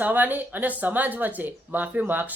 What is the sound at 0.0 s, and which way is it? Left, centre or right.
Speech, right.